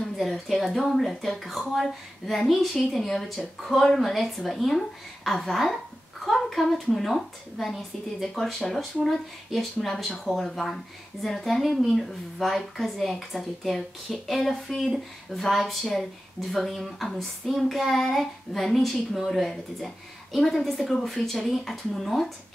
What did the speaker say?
את זה ליותר אדום, ליותר כחול, ואני אישית, אני אוהבת שהכל מלא צבעים, אבל כל כמה תמונות, ואני עשיתי את זה כל שלוש תמונות, יש תמונה בשחור לבן. זה נותן לי מין vibe כזה קצת יותר כהה לפיד, vibe של דברים עמוסים כאלה, ואני אישית מאוד אוהבת את זה. אם אתם תסתכלו בפיד שלי, התמונות